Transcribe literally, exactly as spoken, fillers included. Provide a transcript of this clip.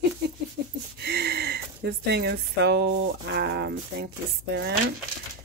This thing is so, um, thank you, Spirit.